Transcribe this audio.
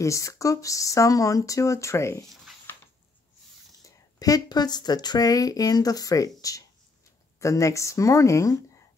He scoops some onto a tray. Pete puts the tray in the fridge. The next morning,